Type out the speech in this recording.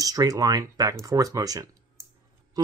Straight line back and forth motion.